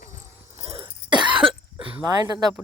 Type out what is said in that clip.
வாங்கிட்டு வந்தால்.